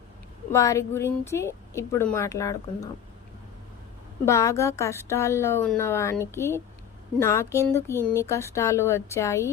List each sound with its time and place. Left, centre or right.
0.5 s a woman's voice: centre
4.3 s a woman's voice: centre